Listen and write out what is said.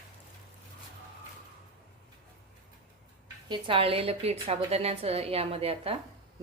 हे चाळलेलं पीठ साबुदाण्याचं यामध्ये आता.